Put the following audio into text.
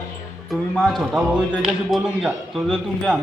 तुम्ही माझा छोटा भाऊ आहे, त्याच्याशी बोलून घ्या. तो जर तुमच्या.